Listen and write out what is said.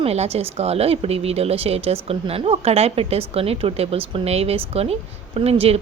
ఎలా చేసుకోవాలో ఇప్పుడు ఈ వీడియోలో షేర్ చేసుకుంటున్నాను. ఒక కడాయి పెట్టేసుకొని 2 టేబుల్ స్పూన్ నెయ్యి వేసుకొని ఇప్పుడు నేను జీడి